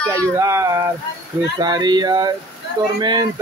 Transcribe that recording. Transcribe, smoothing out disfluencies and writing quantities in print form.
Ayudar, cruzaría tormenta.